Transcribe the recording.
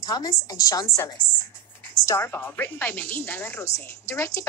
Thomas and Sean Sellis. Starball, written by Melinda LaRose, directed by